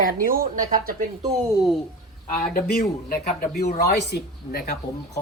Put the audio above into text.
8 นิ้วนะครับจะเป็นตู้ W นะครับ W 110นะครับผม